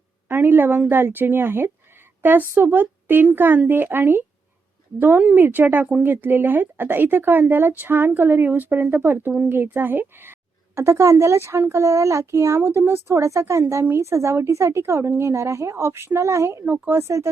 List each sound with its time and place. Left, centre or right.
0.3 s a woman's voice: right
10.8 s speech: right